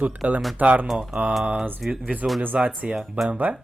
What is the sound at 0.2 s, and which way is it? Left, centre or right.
Speech, right.